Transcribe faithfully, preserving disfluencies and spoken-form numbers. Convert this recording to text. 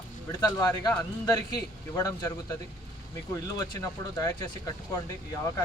విడతల వారీగా అందరికీ ఇవ్వడం జరుగుతుంది. మీకు ఇల్లు వచ్చినప్పుడు దయచేసి కట్టుకోండి. ఈ అవకాశం.